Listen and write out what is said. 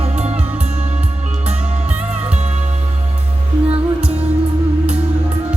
เหงาจัง